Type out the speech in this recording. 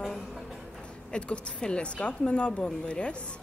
Et godt fellesskap med naboene våre.